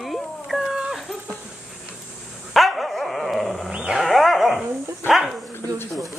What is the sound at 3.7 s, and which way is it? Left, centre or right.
Dog, centre.